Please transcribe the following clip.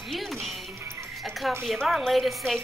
You need a copy of our latest safe.